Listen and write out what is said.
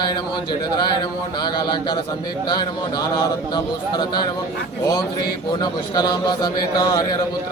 నమో జటధరాయ నమో నాగాలంకార సంయుక్తాయ నమో నానారత్న భూస్వరతాయ నమో. ఓం Shri పూర్ణ పుష్కలాంబ సమేత Hariharaputra.